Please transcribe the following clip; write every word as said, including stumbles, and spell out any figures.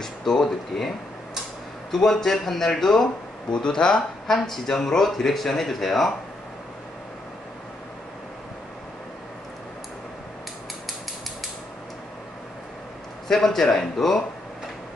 구십 도 느낌. 두 번째 판넬도 모두 다 한 지점으로 direction 해주세요. 세 번째 라인도.